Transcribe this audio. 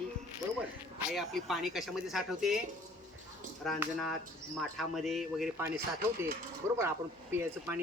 बरोबर. आई आपली पाणी कशामध्ये साठवते? रांजणात, माठामध्ये वगैरे पाणी साठवते, बरोबर. आपण पियाचं पाणी.